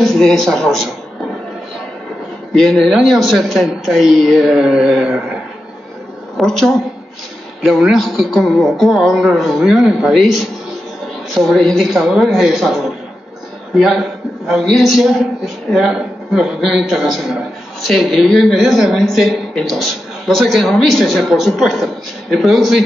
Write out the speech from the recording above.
De desarrollo. Y en el año 78, la UNESCO convocó a una reunión en París sobre indicadores de desarrollo. Y la audiencia era una reunión internacional. Se dividió inmediatamente en dos. Los economistas, por supuesto, el Producto